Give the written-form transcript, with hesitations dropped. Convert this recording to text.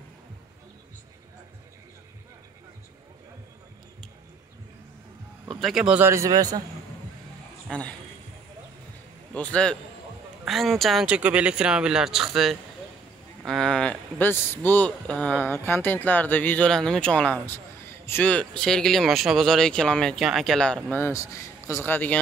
Bo'pti aka, bozoringizni bersin. Ana. Do'stlar, ancha-ancha ko'p elektromobillar chiqdi. Biz bu kontentlarni, videolarni nima uchun olamiz? Shu Sergeli mashina bozoriga kelolmayotgan akalarimiz, qiziqadigan.